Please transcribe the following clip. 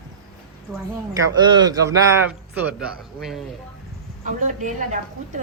ตัวแห้งเลย กับหน้าสดอ่ะแม่ เอาเลิศเดนระดับคูเต